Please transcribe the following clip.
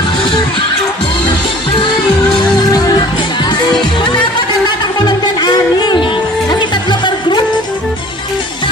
So dapat ang tatakbo lang dyan, anim. Kasi tatlo per group.